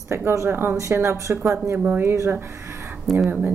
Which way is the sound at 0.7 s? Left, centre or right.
Right.